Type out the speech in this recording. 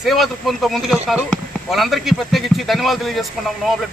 సేవా దృక్పథంతో ముందుకెళ్తున్నారు. వాళ్ళందరికీ ప్రత్యేకించి ధన్యవాదాలు తెలియజేసుకున్నాం. Noah blood.